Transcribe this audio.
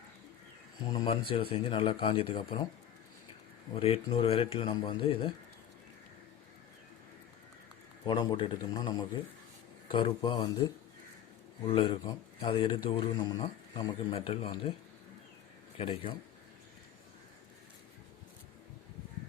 3 மண் சீலை செஞ்சு நல்லா காஞ்சதுக்கப்புறம் ஒரு 800 வெரைட்டியில் நம்ம வந்து இதை புடம் போட்டு எடுத்தோம்னா நமக்கு கருப்பாக வந்து உள்ளே இருக்கும். அதை எடுத்து உருவினோம்னா நமக்கு மெட்டல் வந்து கிடைக்கும்.